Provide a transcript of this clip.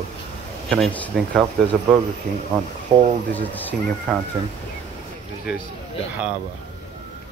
Can I sit in cup? There's a Burger King on whole. This is the singing fountain. This is the harbor.